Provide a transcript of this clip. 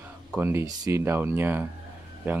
Kondisi daunnya yang